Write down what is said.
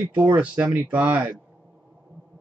4 of 75.